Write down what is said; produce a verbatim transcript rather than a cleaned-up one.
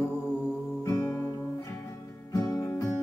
(no speech)